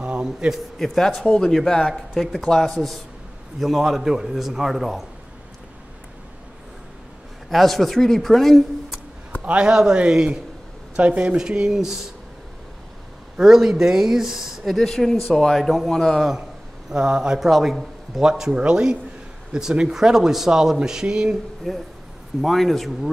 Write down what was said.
If that's holding you back, take the classes. You'll know how to do it. It isn't hard at all. As for 3D printing, I have a Type A Machines early days edition, so I don't want to, I probably bought too early. It's an incredibly solid machine. Mine is